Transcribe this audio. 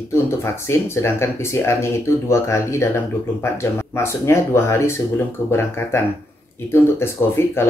Itu untuk vaksin, sedangkan PCR-nya itu 2 kali dalam 24 jam. Maksudnya 2 hari sebelum keberangkatan. Itu untuk tes COVID. Kalau